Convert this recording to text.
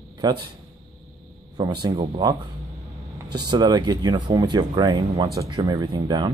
Cut from a single block, just so that I get uniformity of grain once I trim everything down.